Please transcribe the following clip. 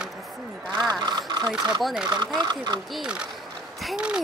됐습니다. 저희 저번 앨범 타이틀곡인 Take Me.